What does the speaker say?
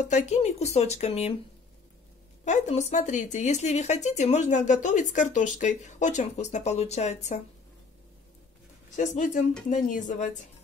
Вот такими кусочками. Поэтому смотрите, если вы хотите, можно готовить с картошкой. Очень вкусно получается. Сейчас будем нанизывать.